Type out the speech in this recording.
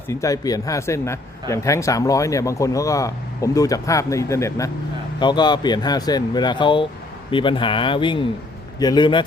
สินใจเปลี่ยน 5 เส้นนะ อย่างแท้ง 300 เนี่ย บางคนเขาก็ผมดูจากภาพในอินเทอร์เน็ตนะเขาก็เปลี่ยน 5 เส้น เวลาเขามีปัญหาวิ่ง อย่าลืมนะ